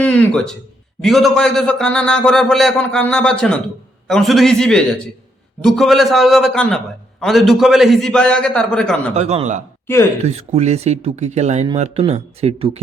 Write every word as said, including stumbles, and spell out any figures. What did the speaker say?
করছে। বিগত কয়েক দশক কান্না না করার ফলে এখন কান্না পাচ্ছে না তো, এখন শুধু হিসি পেয়ে যাচ্ছে। দুঃখ পেলে স্বাভাবিকভাবে কান্না পায়, আমাদের দুঃখ পেলে হিসি পায় আগে, তারপরে কান্না পায়। কমলা, কি হয়েছে? তুই স্কুলে সেই টুকিকে লাইন মারতো না, সেই টুকি।